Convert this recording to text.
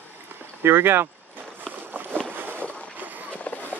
Here we go.